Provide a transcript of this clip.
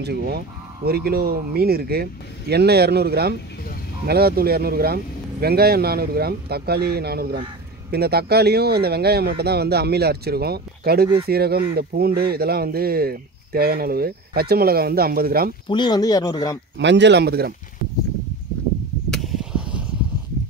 வச்சுக்குவோம். 1 கிலோ மீன் இருக்குது. எண்ணெய் 200 கிராம், மிளகாத்தூள் 200 கிராம், வெங்காயம் 400 கிராம், தக்காளி 400 கிராம். இந்த தக்காளியும் இந்த வெங்காயம் மட்டும் தான் வந்து அம்மியில் அரைச்சிருக்கோம். கடுகு, சீரகம், இந்த பூண்டு இதெல்லாம் வந்து தேவையான அளவு. பச்சை மிளகாய் வந்து 50 கிராம், புளி வந்து 200 கிராம், மஞ்சள் 50 கிராம்.